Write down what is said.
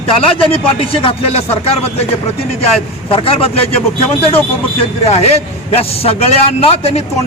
त्याला ज्यांनी पाठीशी घातलेल्या सरकारमधले जे प्रतिनिधी आहेत, सरकारमधले जे मुख्यमंत्री आणि उपमुख्यमंत्री आहेत, या सगळ्यांना त्यांनी तोंड.